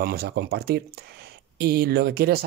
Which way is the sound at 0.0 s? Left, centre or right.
Right.